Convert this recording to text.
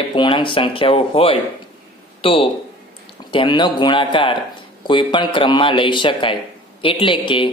પૂર્ણાંક સંખ્યાઓ હોય તો તેમનો ગુણાકાર કોઈપણ ક્રમમાં લઈ શકાય, એટલે કે.